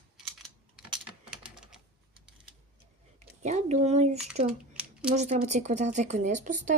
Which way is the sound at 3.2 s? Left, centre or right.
Right.